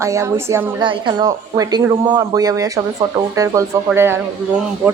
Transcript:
আইয়া বইছি আমরা এখানে ওয়েটিং রুমও বইয়া বইয়া সবাই ফটো উঠে গল্প করে আর রুম।